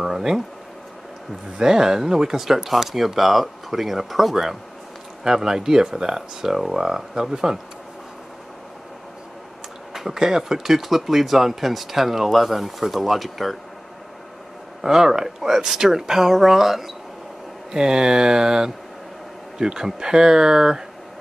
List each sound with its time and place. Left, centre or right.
0.0 s a sound: centre
1.6 s speech: centre
9.9 s speech: centre
14.8 s speech: centre